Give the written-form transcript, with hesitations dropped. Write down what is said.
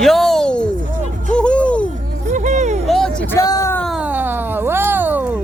Yo! Woohoo! Oh, chicha! Wow!